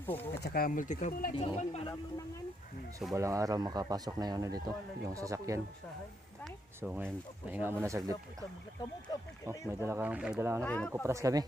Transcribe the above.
At saka multicab. Oo. So balang araw makapasok na yung ano dito, yung sasakyan. So ngayon, pahinga muna saglit. Oh, may dala ano kayo, magkupras kami.